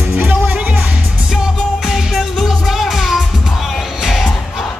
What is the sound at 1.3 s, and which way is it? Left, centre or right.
Music, centre.